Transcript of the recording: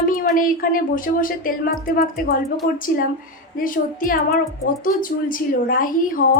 আমি মানে এখানে বসে বসে তেল মাখতে মাখতে গল্প করছিলাম যে সত্যি আমার কত চুল ছিল রাহি হওয়া।